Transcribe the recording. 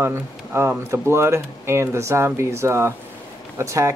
The blood and the zombies attack.